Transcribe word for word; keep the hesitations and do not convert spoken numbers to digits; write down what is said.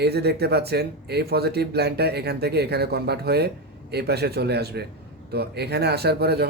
এই যে দেখতে পাচ্ছেন, এই পজিটিভ লাইনটা এখান থেকে এখানে কনভার্ট হয়ে এই পাশে চলে আসবে। তো এখানে আসার পরে যখন